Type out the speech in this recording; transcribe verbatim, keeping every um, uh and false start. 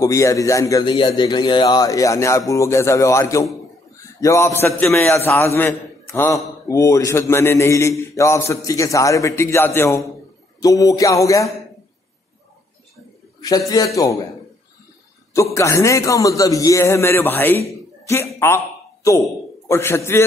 को भी या रिजाइन कर देंगे या देख लेंगे या ये अन्यायपूर्वक ऐसा व्यवहार क्यों। जब आप सत्य में या साहस में, हाँ वो रिश्वत मैंने नहीं ली, जब आप सत्य के सहारे पे टिक जाते हो तो वो क्या हो गया, क्षत्रियत्व हो गया। तो कहने का मतलब ये है मेरे भाई कि आप तो और क्षत्रिय।